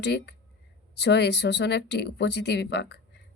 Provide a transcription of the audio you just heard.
ঠিক। 6, শ্বসন একটি উপচিতি বিপাক।